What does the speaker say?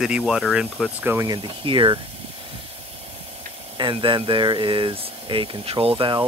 City water inputs going into here, and then there is a control valve.